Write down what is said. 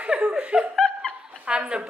I'm the